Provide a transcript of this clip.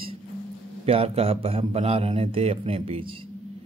प्यार का बहम बना रहने दे अपने बीच।